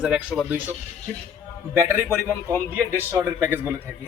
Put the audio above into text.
100 বা 200, ব্যাটারি পরিমাণ কম দিয়ে 150 ওয়াটের প্যাকেজ বলে থাকি।